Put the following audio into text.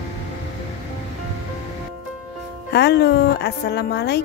Halo, assalamualaikum.